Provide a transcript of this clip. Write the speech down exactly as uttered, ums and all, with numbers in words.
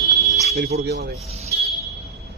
मेरी फोटो क्यों?